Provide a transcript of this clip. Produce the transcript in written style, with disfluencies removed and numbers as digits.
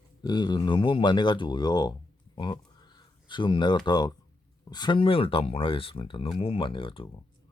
너무 많이 가지고요. 지금 내가 다 설명을 다 못하겠습니다. 너무 많이 가지고.